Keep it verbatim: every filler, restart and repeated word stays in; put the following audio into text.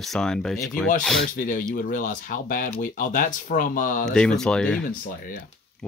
Son, basically. If you watched the first video, you would realize how bad we... Oh, that's from... Uh, that's from Demon Slayer. Demon Slayer, yeah.